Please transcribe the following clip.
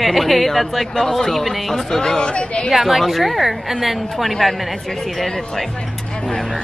Okay, that's like the whole evening. I'll still go. Yeah, I'm like, sure. And then 25 minutes you're seated. It's like, whatever.